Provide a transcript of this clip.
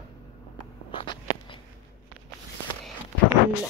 And